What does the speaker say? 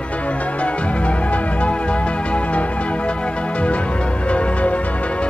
(no speech)